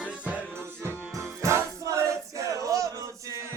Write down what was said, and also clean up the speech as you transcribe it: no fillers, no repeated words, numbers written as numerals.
Чернівці, Красмарецьке обручі.